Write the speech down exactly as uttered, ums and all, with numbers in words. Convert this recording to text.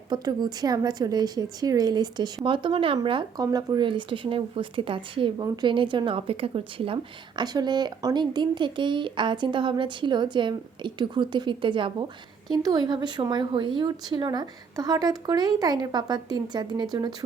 পত্র গুছিয়ে আমরা চলে এসেছি রেল স্টেশন। বর্তমানে আমরা কমলাপুর রেল স্টেশনে উপস্থিত আছি এবং ট্রেনের জন্য অপেক্ষা করছিলাম। আসলে অনেক দিন থেকেই চিন্তাভাবনা ছিল যে একটু ঘুরতে ফিরতে যাব, কিন্তু ওইভাবে সময় হয়েই উঠছিল না। তো হঠাৎ করেই তাইনের পাপা তিন চার দিনের জন্য।